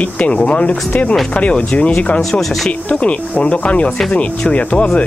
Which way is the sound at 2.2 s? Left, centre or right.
Centre.